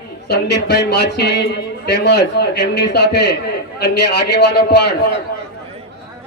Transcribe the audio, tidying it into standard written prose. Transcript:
સંદીપભાઈ માછી તેમજ એમની સાથે અન્ય આગેવાનો પણ.